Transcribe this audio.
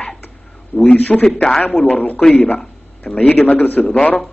ويشوف التعامل والرقي بقى لما يجي مجلس الإدارة.